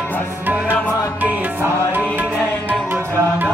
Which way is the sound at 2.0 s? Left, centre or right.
Right.